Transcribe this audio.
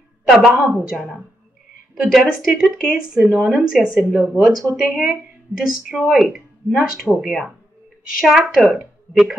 तबाह हो जाना। तो डेवस्टेटेड के सिनोनिम्स या सिमिलर वर्ड्स होते हैं डिस्ट्रॉयड, नष्ट हो गया, शैटर्ड, बिखर।